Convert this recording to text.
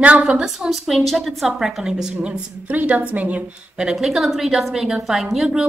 Now from this home screen, check the top right corner of your screen, you're going to see the three dots menu. When I click on the three dots menu, you're going to find new group.